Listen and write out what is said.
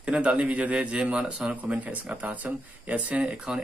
Kena da·alni video-de jemangan na·songna comment ka·e sing·atachim, AdSense account.